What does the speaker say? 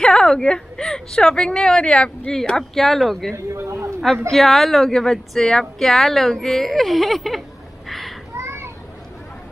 क्या हो गया? शॉपिंग नहीं हो रही आपकी? आप क्या लोगे? आप क्या लोगे बच्चे, आप क्या लोगे?